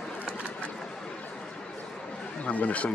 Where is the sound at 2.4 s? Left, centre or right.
Left.